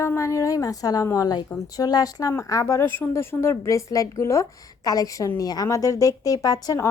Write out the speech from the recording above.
রহমানির রহিম, আসসালামু আলাইকুম। চলে আসলাম আবারও সুন্দর সুন্দর ব্রেসলেটগুলো কালেকশন নিয়ে। আমাদের দেখতেই পাচ্ছেন।